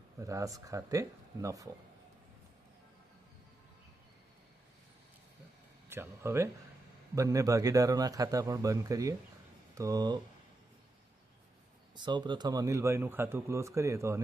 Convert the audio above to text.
રાસ ખાતે નફો. ચાલો, હવે બંને ભાગીદારોના ખાતા પણ બંધ કરીએ. તો સૌપ્રથમ અનિલભાઈનું ખાતું ક્લોઝ કરીએ તો.